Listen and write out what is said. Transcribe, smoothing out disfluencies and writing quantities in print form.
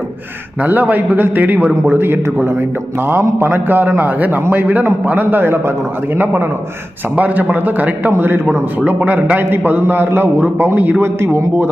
நல்ல வாய்ப்புகள் தேடி வரும் பொழுது ஏற்றுக்கொள்ள வேண்டும். நாம் பணக்காரனாக நம்மை விட நம் பணம் தான் வேலை பார்க்கணும். அதுக்கு என்ன பண்ணணும்? சம்பாரித்த பணத்தை கரெக்டாக முதலீடு பண்ணணும். சொல்லப்போனால் 2016 ஒரு பவுன் 29.